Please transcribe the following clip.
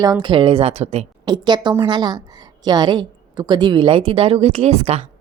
लावून खेळले जात होते. इतक्यात तो म्हणाला की अरे, तू कधी विलायती दारू घेतली आहेस का?